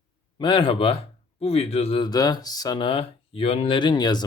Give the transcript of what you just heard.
Merhaba, bu videoda da sana yönlerin yazımı.